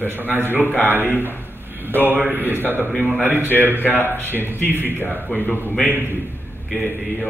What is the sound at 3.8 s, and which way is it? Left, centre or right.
A man's voice, left.